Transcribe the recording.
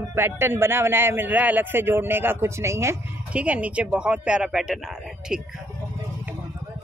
Pattern बना बनाया मिल रहा है, अलग से जोड़ने का कुछ नहीं है, ठीक है। नीचे बहुत प्यारा पैटर्न आ रहा है, ठीक।